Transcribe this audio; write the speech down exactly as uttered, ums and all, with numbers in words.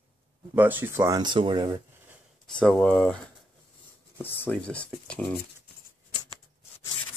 But she's flying, so whatever. So, uh, let's leave this Victini.